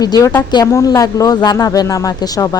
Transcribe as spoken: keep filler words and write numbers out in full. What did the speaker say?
ভিডিওটা কেমন লাগলো জানাবেন আমাকে সবাই।